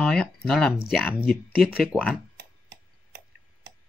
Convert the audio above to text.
Á, nó làm giảm dịch tiết phế quản.